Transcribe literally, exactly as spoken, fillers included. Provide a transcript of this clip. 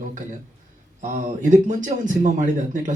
Local. ಇದಕ್ಕೆ ಮುಂಚೆ ಒಂದು ಸಿನಿಮಾ ಮಾಡಿದ್ದೆ, ಹತ್ತನೇ ಕ್ಲಾಸ್.